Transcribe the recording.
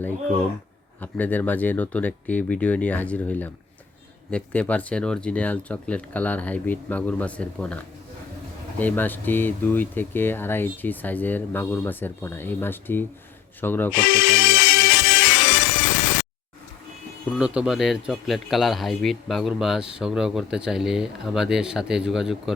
আলাইকুম, আপনাদের মাঝে নতুন একটি ভিডিও নিয়ে হাজির হইলাম। দেখতে পারছেন original chocolate colour hybrid মাগুর মাছের পোনা। এই মাছটি 2 থেকে 2.5 ইঞ্চি সাইজের মাগুর মাছের পোনা। এই মাছটি সংগ্রহ করতে চাইলে উন্নত মানের chocolate colour hybrid মাগুর মাছ সংগ্রহ করতে চাইলে আমাদের সাথে যোগাযোগ।